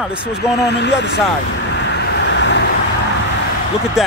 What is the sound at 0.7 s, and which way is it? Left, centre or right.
Speech, left.